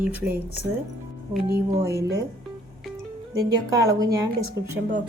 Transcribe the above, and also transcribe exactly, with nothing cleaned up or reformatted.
Flakes, olive oil. ഇതിന്റെയൊക്കെ അളവ് ഞാൻ ഡിസ്ക്രിപ്ഷൻ ബോക്സിൽ.